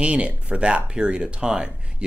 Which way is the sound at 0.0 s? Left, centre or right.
Right.